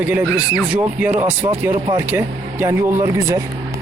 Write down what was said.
Gelebilirsiniz. Yol yarı asfalt yarı parke. Yani yollar güzel.